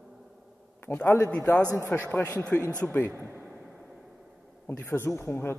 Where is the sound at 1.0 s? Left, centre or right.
Left.